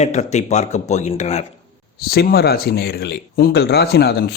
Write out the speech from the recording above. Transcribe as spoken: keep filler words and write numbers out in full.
முன்னேற்றத்தை பார்க்கப் போகின்றனர். சிம்ம ராசி நேயர்களே, உங்கள் ராசிநாதன்.